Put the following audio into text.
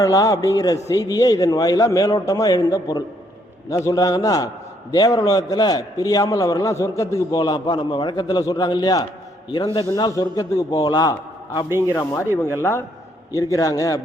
அப்படிங்கிற செய்தியே இதன் வாயிலாக மேலோட்டமாக எழுந்த பொருள். என்ன சொல்கிறாங்கன்னா, தேவருலகத்தில் பிரியாமல் அவர்கள்லாம் சொர்க்கத்துக்கு போகலாம்ப்பா. நம்ம வழக்கத்தில் சொல்கிறாங்க இல்லையா, இறந்த பின்னால் சொர்க்கத்துக்கு போகலாம் அப்படிங்கிற மாதிரி இவங்கெல்லாம் இருக்கிறாங்க.